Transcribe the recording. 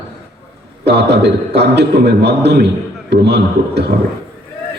তা তাদের কার্যক্রমের মাধ্যমে প্রমাণ করতে হবে।